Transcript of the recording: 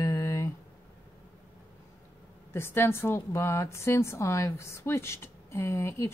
the stencil, but since I've switched each